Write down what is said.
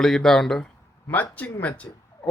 வலிக்கிட்டா உண்டு. Matching matching.